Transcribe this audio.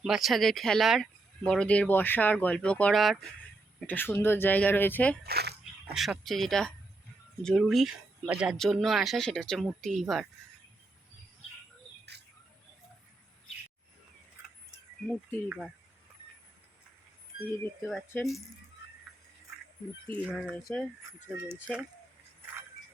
বাচ্চাদের খেলার, বড়দের বসার, গল্প করার একটা সুন্দর জায়গা রয়েছে। আর সবচেয়ে যেটা জরুরি বা যার জন্য আসা সেটা হচ্ছে মূর্তি রিভার। মূর্তি রিভার এই যে দেখতে পাচ্ছেন, মূর্তি রিভার রয়েছে, যেটা বলছে।